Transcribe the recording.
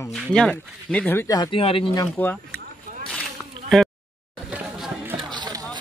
ᱧᱮᱞ᱾ ᱱᱤᱛ ᱫᱷᱟᱹᱵᱤᱡ ᱛᱮ ᱦᱟᱹᱛᱤ ᱦᱚᱸ ᱟᱹᱣᱨᱤ ᱧᱮᱧᱟᱢ ᱠᱚᱣᱟ᱾